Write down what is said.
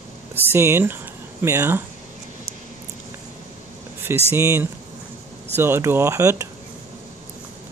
س 100 في س زائد 1.